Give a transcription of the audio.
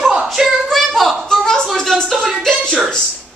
Sheriff Grandpa, the rustlers done stole your dentures!